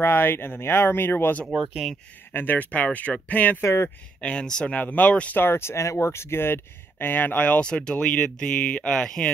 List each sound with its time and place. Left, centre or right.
0.0 s speech: left
2.3 s speech: left
3.6 s speech: left
4.2 s speech: centre
4.7 s speech: left
5.3 s speech: left
7.6 s speech: centre